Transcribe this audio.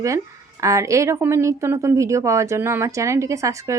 আর এই রকমের নিত্য নতুন ভিডিও পাওয়ার জন্য আমার চ্যানেলটিকে সাবস্ক্রাইব।